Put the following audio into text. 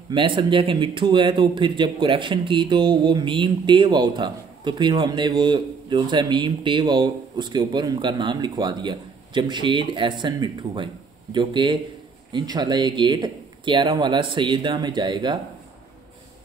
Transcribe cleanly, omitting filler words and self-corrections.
मैं समझा कि मिट्ठू है, तो फिर जब करेक्शन की तो वो मीम टे वाव था, तो फिर हमने वो जो सा मीम टे वाव उसके ऊपर उनका नाम लिखवा दिया, जमशेद एहसन मिट्ठू भाई, जो कि इंशाल्लाह ये गेट क्यारा वाला सैयदा में जाएगा।